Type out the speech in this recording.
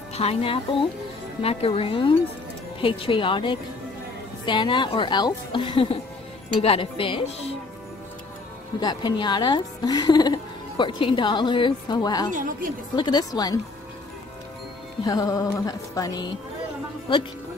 Pineapple, macaroons, patriotic Santa or elf. We got a fish. We got piñatas. $14. Oh wow. Look at this one. Oh, that's funny. Look.